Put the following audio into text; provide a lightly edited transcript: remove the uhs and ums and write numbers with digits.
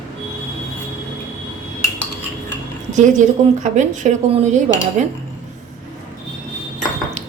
যে যেরকম খাবেন সেরকম অনুযায়ী বানাবেন।